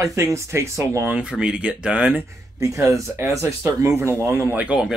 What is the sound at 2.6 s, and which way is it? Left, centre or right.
Speech, right.